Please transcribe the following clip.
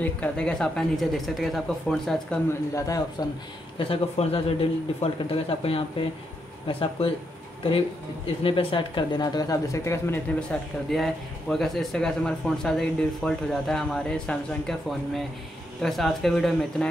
Click करते हैं। कैसे आप यहाँ नीचे देख सकते हैं कैसे आपको फ़ॉन्ट साइज़ का मिल जाता है ऑप्शन। जैसे आपको font size default करते हैं, कैसे आपको यहाँ पे वैसे आपको करीब इतने पे सेट कर देना है। तो वैसे आप देख सकते हैं कैसे मैंने इतने पे सेट कर दिया है। और कैसे इससे कैसे हमारा font size default हो जाता है हमारे सैमसंग के फ़ोन में। तो वैसे आज के वीडियो में इतना।